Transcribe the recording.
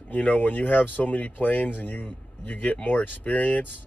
You know, when you have so many planes and you get more experience.